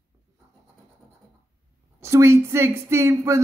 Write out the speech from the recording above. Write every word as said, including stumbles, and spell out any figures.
Sweet sixteen for